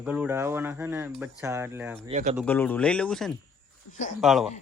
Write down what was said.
ગલુડા આવવાના છે ને બચ્ચા, એટલે એકાદું ગલુડું લઈ લેવું છે ને પાળવા.